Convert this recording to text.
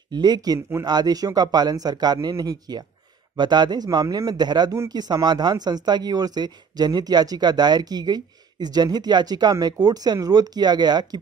लेकिन उन आदेशों का पालन सरकार ने नहीं किया। बता दें, इस मामले में देहरादून की समाधान संस्था की ओर से जनहित याचिका दायर की गई। इस जनहित याचिका में कोर्ट से अनुरोध किया गया कि